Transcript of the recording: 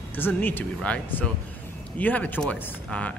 Doesn't need to be, right? So you have a choice.